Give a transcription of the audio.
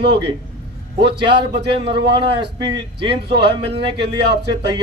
सुनोगे। वो 4 बजे नरवाना एसपी जींद जो है मिलने के लिए आपसे तैयार।